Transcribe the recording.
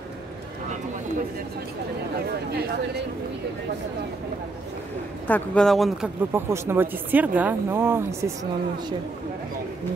Так, он как бы похож на батистер, да, но, естественно, он вообще не